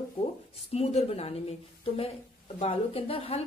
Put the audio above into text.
को स्मूदर बनाने में। तो मैं बालों के अंदर हल्का